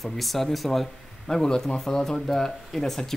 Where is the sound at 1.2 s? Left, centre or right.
Centre.